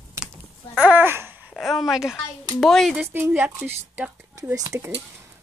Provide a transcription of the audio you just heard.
Oh my god. Boy, this thing's actually stuck to a sticker.